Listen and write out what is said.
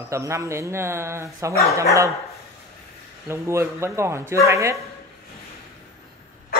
Tầm 5 đến 60% lông. Lông đuôi cũng vẫn còn chưa thay hết.